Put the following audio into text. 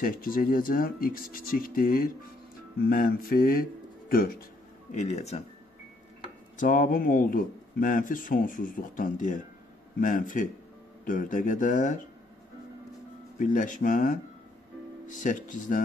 8 eləyəcəm. X kiçikdir mənfi 4 eləyəcəm. Cavabım oldu mənfi sonsuzluqdan deyək mənfi 4-ə qədər birləşmə 8-dən.